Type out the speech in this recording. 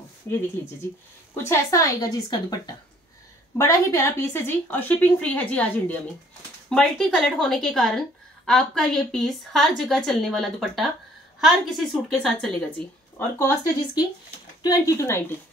ये देख लीजिए जी, कुछ ऐसा आएगा जी इसका दुपट्टा, बड़ा ही प्यारा पीस है जी और शिपिंग फ्री है जी आज इंडिया में। मल्टी कलर्ड होने के कारण आपका ये पीस हर जगह चलने वाला दुपट्टा हर किसी सूट के साथ चलेगा जी। और कॉस्ट है जिसकी 2290।